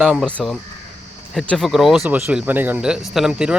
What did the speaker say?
രണ്ടാം പ്രസവം HF cross പശു വിൽപ്പനയ്ക്കുണ്ട്. സ്ഥലം.